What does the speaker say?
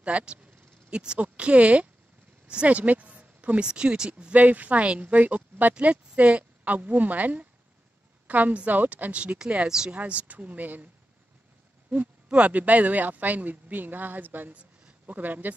That it's okay. Society makes promiscuity very fine, very okay. But let's say a woman comes out and she declares she has two men who probably, by the way, are fine with being her husbands. Okay, but I'm just